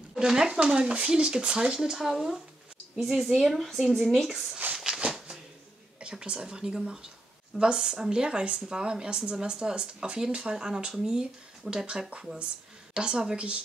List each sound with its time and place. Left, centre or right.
0.1 s a woman's voice: centre
4.7 s a sound: centre
5.9 s a woman's voice: centre